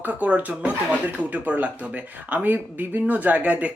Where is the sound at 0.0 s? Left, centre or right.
Right.